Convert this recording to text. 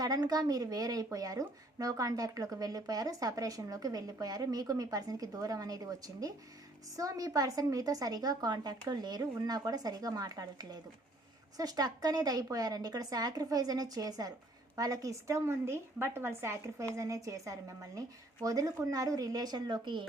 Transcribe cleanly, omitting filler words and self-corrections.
సడన్గా మీరు వేరైపోయారు, నో కాంటాక్ట్లోకి వెళ్ళిపోయారు, సపరేషన్లోకి వెళ్ళిపోయారు. మీకు మీ పర్సన్కి దూరం అనేది వచ్చింది. సో మీ పర్సన్ మీతో సరిగా కాంటాక్ట్లో లేరు, ఉన్నా కూడా సరిగా మాట్లాడట్లేదు. సో స్టక్ అనేది అయిపోయారండి. ఇక్కడ సాక్రిఫైస్ అనేది చేశారు. వాళ్ళకి ఇష్టం ఉంది, బట్ వాళ్ళు సాక్రిఫైస్ అనేది చేశారు, మిమ్మల్ని వదులుకున్నారు, రిలేషన్లోకి.